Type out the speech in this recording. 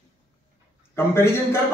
Comparison कर।